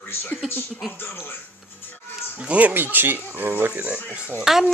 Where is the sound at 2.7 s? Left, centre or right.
Right.